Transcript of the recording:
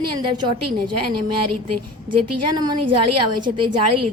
અંદર ચોંટી ન જાય. અને મેં આ રીતે જે ત્રીજા નંબરની જાળી આવે છે તે જાળી લીધી.